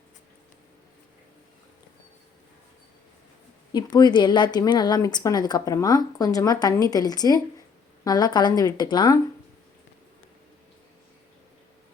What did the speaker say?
இப்போது இது எல்லாத்தையுமே நல்லா மிக்ஸ் பண்ணதுக்கப்புறமா கொஞ்சமாக தண்ணி தெளித்து நல்லா கலந்து விட்டுக்கலாம்.